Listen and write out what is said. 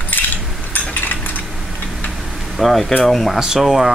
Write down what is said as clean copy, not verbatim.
Rồi cái đôn mã số.